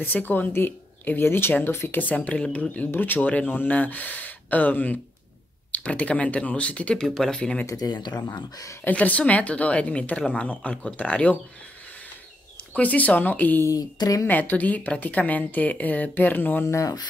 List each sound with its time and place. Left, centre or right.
0.0 s a woman's voice: left
7.2 s speech: centre
7.6 s speech: left
8.8 s a woman's voice: left
12.7 s a woman's voice: left
13.7 s speech: left
14.2 s a woman's voice: left
16.6 s speech: left